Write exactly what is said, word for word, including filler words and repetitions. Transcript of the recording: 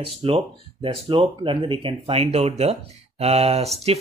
Slope. The slope we can find out the uh, stiffness.